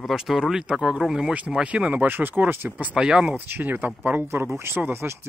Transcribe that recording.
Потому что рулить такой огромной мощной махиной на большой скорости постоянно вот в течение там полутора-двух часов достаточно.